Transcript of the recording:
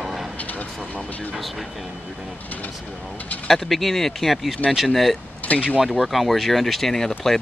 That's something I'm going to do this weekend. You're gonna see that all week. At the beginning of camp, you mentioned that things you wanted to work on was your understanding of the play.